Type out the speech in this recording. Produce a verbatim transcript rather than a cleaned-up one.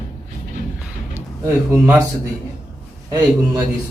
এই ফোন মারছে দি, এই ফোন মারিস।